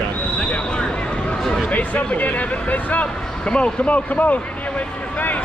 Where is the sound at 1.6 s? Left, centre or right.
Left.